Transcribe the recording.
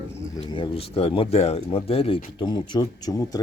Блін, як же сказати, моделі, тому чому